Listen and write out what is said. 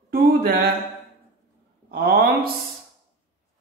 To the arms.